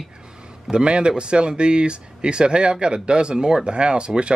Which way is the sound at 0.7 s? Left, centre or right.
Right.